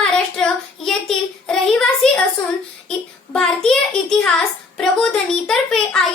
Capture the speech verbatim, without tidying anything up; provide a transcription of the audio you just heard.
महाराष्ट्र येथील रहिवासी असून इ- भारतीय इतिहास प्रबोधिनीतर्फे.